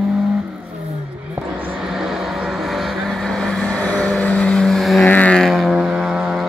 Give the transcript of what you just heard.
(no speech)